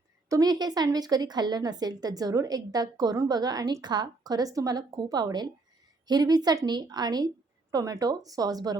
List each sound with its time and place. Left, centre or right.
0.3 s a woman's voice: centre